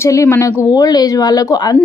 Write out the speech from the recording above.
మనకు old age వాళ్ళకు.